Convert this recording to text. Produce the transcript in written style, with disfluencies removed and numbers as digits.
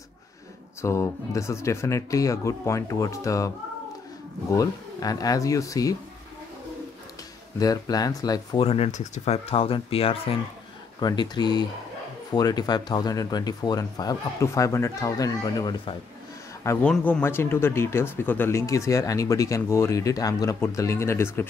So this is definitely a good point towards the goal. And as you see, their plans like 465,000 PRs in 23, 485,000 in 24, and 5 up to 500,000 in 2025. I won't go much into the details because the link is here. Anybody can go read it. I'm going to put the link in the description.